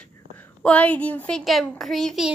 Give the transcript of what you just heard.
Why do you think I'm crazy?